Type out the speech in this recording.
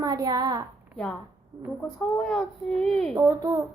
말이야. 야, 너가 사와야지. 너도.